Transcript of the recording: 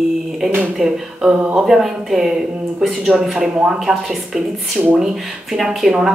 E niente, ovviamente in questi giorni faremo anche altre spedizioni fino a che non